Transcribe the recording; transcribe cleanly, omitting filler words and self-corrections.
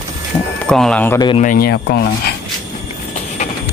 กล้องหลังก็เดินมาอย่างเงี้ยครับกล้องหลัง